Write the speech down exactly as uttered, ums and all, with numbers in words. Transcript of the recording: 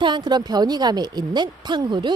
그런 변이감에 있는 탕후루.